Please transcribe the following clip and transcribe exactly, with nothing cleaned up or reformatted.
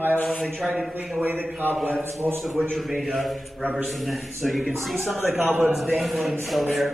When they tried to clean away the cobwebs, most of which are made of rubber cement. So you can see some of the cobwebs dangling still there.